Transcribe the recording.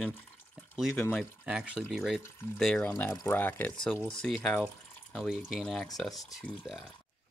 I believe it might actually be right there on that bracket, so we'll see how we gain access to that.